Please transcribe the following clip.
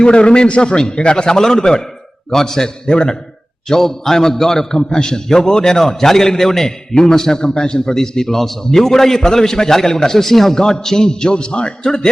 He would have remained suffering. ఇంకా అట్లా శ్రమలో ఉండిపోయాడు. God said, దేవుడు అన్నాడు, "Job, I am a God of compassion. యోబు, నేను జాలి కలిగిన దేవుడిని. You must have compassion for these people also." నీవు కూడా ఈ ప్రజల విషయమే జాలి కలిగి ఉండాలి. So see how God changed Job's heart. చూడు.